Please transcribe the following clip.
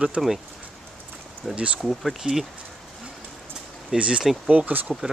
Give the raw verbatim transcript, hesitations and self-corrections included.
Também. A desculpa é que existem poucas cooperativas.